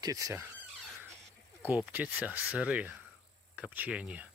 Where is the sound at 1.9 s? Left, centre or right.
Right.